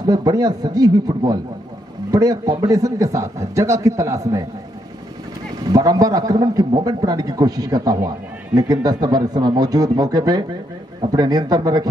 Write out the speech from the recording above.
में बढ़िया सजी हुई फुटबॉल, बढ़िया कॉम्बिनेशन के साथ जगह की तलाश में बारंबार आक्रमण की मोमेंट बनाने की कोशिश करता हुआ, लेकिन 10 नंबर इस समय मौजूद मौके पे अपने नियंत्रण में रखी।